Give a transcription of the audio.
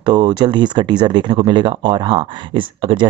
तो जल्द ही इसका टीज़र देखने को मिलेगा। और हाँ, इस अगर।